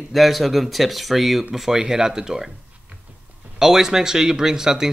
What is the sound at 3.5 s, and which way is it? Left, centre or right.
Speech, centre.